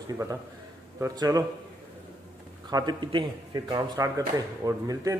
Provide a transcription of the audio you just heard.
नहीं पता। तो चलो खाते पीते हैं, फिर काम स्टार्ट करते हैं और मिलते हैं।